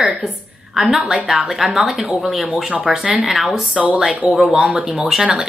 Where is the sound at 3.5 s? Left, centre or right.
Right.